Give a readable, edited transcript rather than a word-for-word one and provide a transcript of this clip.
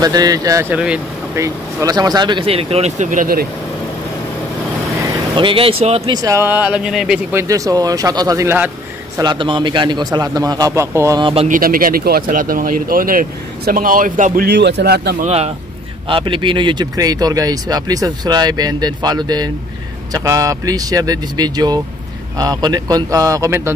Brother Sherwin. Okay. So wala siyang masabi kasi electronics to, brother eh. Okay guys, so at least alam niyo na yung basic pointers. So shout out sa ating lahat, sa lahat ng mga mekaniko, sa lahat ng mga kapwa ko, mga banggita mekaniko, at sa lahat ng mga unit owner, sa mga OFW, at sa lahat ng mga Filipino YouTube creator guys. Please subscribe and then follow din. Tsaka please share this video. Comment down.